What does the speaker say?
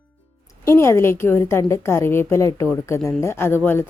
ഇനി അതിലേക്ക് ഒരു തണ്ട് കറിവേപ്പില ഇട്ട് കൊടുക്കുന്നുണ്ട്. അതുപോലെ